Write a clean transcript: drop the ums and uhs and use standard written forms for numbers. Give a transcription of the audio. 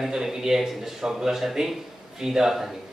ভিতরে পিডিআইএক্স এটা সবগুলোর সাথেই ফ্রি দেওয়া থাকে।